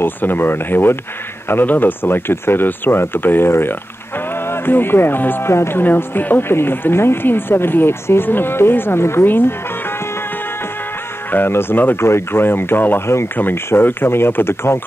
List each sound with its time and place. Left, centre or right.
0.0 s speech: left
11.3 s speech: left